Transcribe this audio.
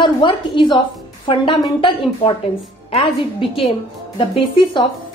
Her work is of fundamental importance as it became the basis of